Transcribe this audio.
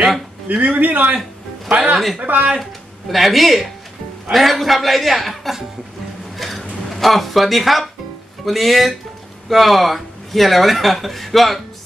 รีวิวให้พี่หน่อย ไปละ นี่ บ๊ายบาย ไหนพี่ไม่ให้กูทำอะไรเนี่ย อ๋อสวัสดีครับ วันนี้ ก็เฮียอะไรวะเนี่ยก็